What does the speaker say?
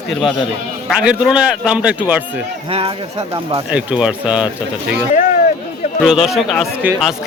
বাজারে আগের তুলনায় দামটা একটু বাড়ছে। হ্যাঁ, আগের স্যার দাম বাড়ছে। একটু বাড়ছে। আচ্ছা আচ্ছা, ঠিক আছে। প্রিয় দর্শক, আজকে।